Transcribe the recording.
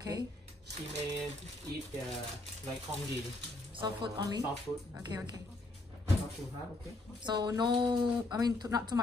Okay. She may eat like congee. Soft food only? Soft food. Okay. Not too hard, okay. So no, I mean, not too much.